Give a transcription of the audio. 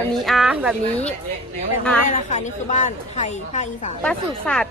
แบบนี้อ่ะแบบนี้ แบบนี้เลยนะคะนี่คือบ้านไทยภาคอีสาน ปศุสัตว์